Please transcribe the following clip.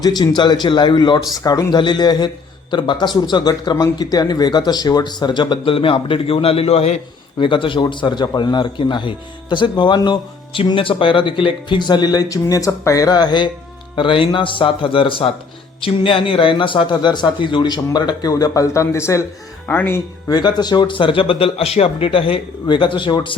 जे चिंचाळ्याचे live lots काढून झालेले आहेत. तर बकासूरचा गट क्रमांक किती आणि वेगाचा शेवट सर्जाबद्दल मी अपडेट घेऊन आलेलो आहे. वेगाचा शेवट सर्जा पळणार की नाही? तसेच भावांनो, चिमण्याचा पायरा देखील एक फिक्स झालेला आहे. चिमण्याचा पायरा आहे रैना 7007. चिमण्या आणि रैना 7007 ही जोडी 100% उद्या पलताना दिसेल. आणि वेगाचा शेवट सर्जाबद्दल अशी अपडेट आहे. वेगाचा शेवट.